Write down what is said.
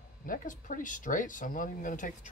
Neck is pretty straight, so I'm not even going to take the